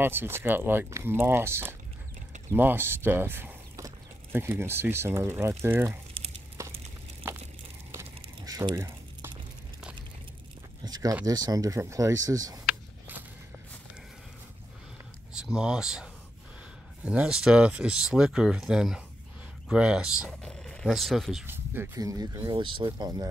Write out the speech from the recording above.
It's got like moss stuff. I think you can see some of it right there. I'll show you. It's got this on different places. It's moss. And that stuff is slicker than grass. That stuff is, you can really slip on that.